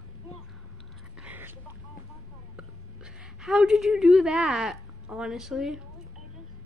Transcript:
How did you do that? Honestly.